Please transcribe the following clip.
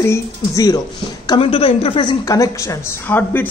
30. Coming to the interfacing connections, heartbeat.